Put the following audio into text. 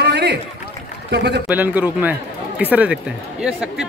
सम्मेलन के रूप में किस तरह देखते हैं? ये शक्ति।